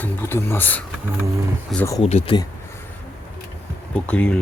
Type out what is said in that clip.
Він буде в нас заходити покрівля.